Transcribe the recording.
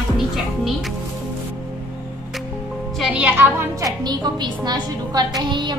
अपनी चटनी। चलिए अब हम चटनी को पीसना शुरू करते हैं। ये।